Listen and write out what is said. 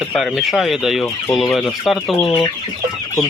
Тепер мішаю, даю половину стартового.